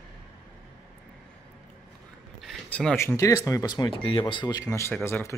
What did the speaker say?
Цена очень интересная, вы посмотрите, перейдя по ссылочке на наш сайт azarov.